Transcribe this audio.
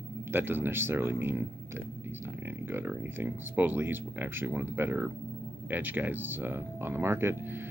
That doesn't necessarily mean that he's not any good or anything. Supposedly he's actually one of the better edge guys on the market.